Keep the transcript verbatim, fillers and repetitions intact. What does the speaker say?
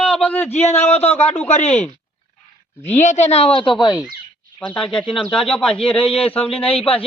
પછી જીએ ના આવે તો ગાડું કરી. જીએ તે ના હોય તો ભાઈ. પણ તાર ક્યાંથી સમજાજો પાછી એ રહી એ સવલી નહીં પાછી.